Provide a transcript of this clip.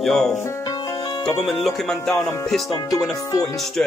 Yo. Government locking man down, I'm pissed, I'm doing a 14 stretch.